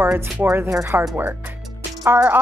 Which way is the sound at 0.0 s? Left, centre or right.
Right.